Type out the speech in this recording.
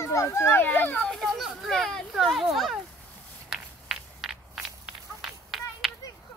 It's not so hot.